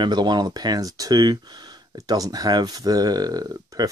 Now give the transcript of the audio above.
Remember the one on the Panzer II, it doesn't have the